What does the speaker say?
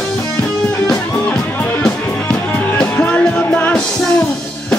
I love myself.